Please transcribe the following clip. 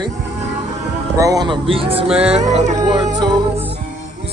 Bro on the beats, man, of the 1 2s.